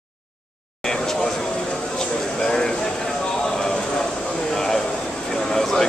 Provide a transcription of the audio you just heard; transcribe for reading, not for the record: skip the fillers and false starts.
Which wasn't there. And I have a feeling that was a big